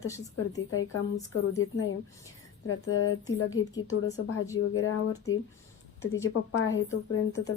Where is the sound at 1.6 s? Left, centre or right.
Left.